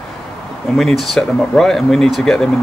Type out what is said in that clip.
And we need to set them up right, and we need to get them in.